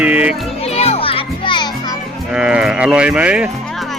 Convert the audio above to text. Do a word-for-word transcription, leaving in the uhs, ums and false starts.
ก เปรี้ยวหวานด้วยครับ อ่าอร่อยไหม อร่อย